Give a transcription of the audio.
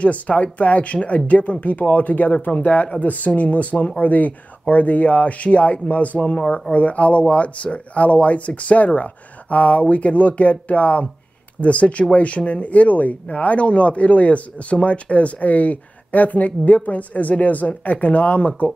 Type faction, a different people altogether from that of the Sunni Muslim or the Shiite Muslim or the Alawites, etc. We could look at the situation in Italy. Now, I don't know if Italy is so much as a ethnic difference as it is an economical.